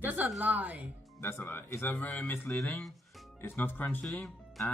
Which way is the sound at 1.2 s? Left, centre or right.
Left.